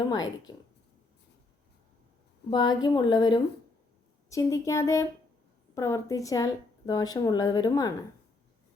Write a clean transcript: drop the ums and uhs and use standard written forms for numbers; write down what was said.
ആയിരിക്കും. ഭാഗ്യമുള്ളവരും ചിന്തിക്കാതെ പ്രവർത്തിച്ചാൽ ദോഷമുള്ളവരുമാണ്.